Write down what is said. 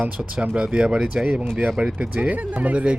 হচ্ছে আমরা দিয়াবাড়ি যাই এবং দিয়াবাড়িতে যেয়ে আমাদের এই